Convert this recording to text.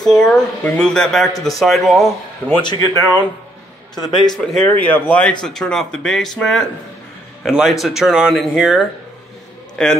Floor, we move that back to the sidewall, and once you get down to the basement here, you have lights that turn off the basement and lights that turn on in here. And